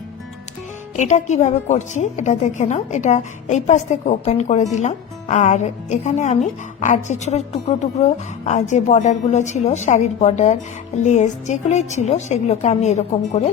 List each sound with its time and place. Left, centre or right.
0.9 s a woman's voice: left